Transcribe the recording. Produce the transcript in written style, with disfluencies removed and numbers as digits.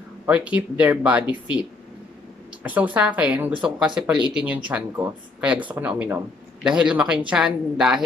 Or keep their body fit. So sa akin, gusto ko kasi paliitin yung tiyan ko. Kaya gusto ko na uminom. Dahil lumaki yung tiyan, dahil